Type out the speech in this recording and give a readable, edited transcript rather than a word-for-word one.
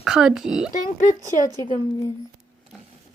가지? 땡볕이야, 지금 얘는.